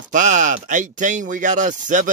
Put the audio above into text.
5. 18, we got a 7.